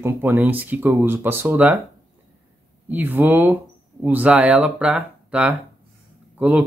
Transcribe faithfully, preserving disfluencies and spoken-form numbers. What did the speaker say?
Componentes que eu uso para soldar e vou usar ela para tá colocando.